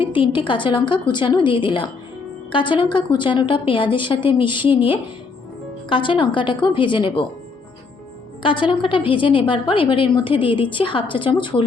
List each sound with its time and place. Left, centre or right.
0.0 s a woman's voice: centre
8.4 s a woman's voice: centre